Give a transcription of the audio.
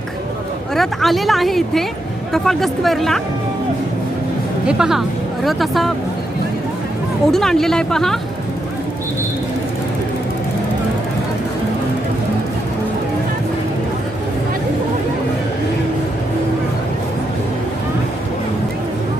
रथ आलेला आहे इथे ट्रफाल्गर स्क्वेअरला. हे पहा, रथ असा ओढून आणलेला आहे पहा.